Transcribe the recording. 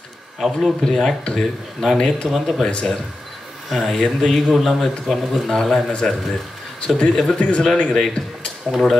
அவ்வளோ பெரிய ஆக்டரு. நான் நேற்று வந்த பையன் சார். எந்த ஈகோ இல்லாமல் எடுத்து பண்ணும்போது நான்லாம் என்ன சார் இது? So everything is learning, right? உங்களோட.